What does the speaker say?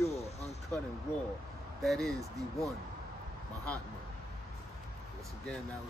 Pure, uncut, and raw. That is the one, Mahatma. Once again, that was.